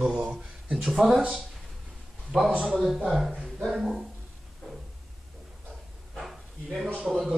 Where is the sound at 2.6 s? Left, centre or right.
Centre.